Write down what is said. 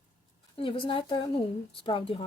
Ні, ви знаєте, ну, справді гарно.